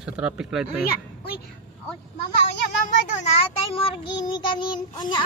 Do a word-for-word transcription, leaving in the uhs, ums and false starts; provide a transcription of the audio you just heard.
Sa traffic light tayo. Unya, uy, uy, mama, unya, mama doon, natay morgini kanin. Unya.